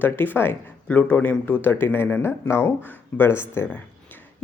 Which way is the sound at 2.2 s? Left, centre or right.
Left.